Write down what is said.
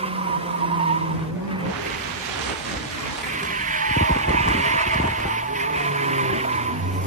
(no speech)